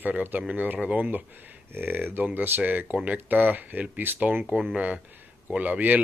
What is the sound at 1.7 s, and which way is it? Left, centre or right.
Speech, right.